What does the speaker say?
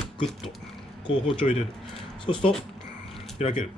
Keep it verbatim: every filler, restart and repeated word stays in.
グッとこう包丁を入れる。そうすると開ける。